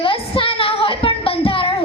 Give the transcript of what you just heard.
વ્યવસ્થા ના હોય પણ બંધારણ.